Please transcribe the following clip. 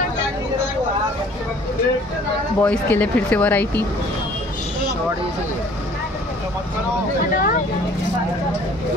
Boys के लिए फिर से वैरायटी।